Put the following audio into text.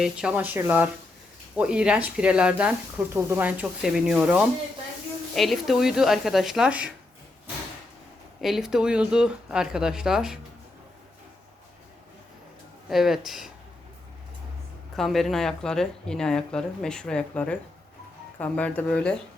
Çamaşırlar, o iğrenç pirelerden kurtuldum, en çok seviniyorum. Elif de uyudu arkadaşlar. Elif de uyudu arkadaşlar. Evet. Kamber'in ayakları, yine ayakları, meşhur ayakları. Kamber de böyle.